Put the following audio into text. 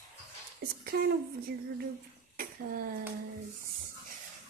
It's kind of weird because.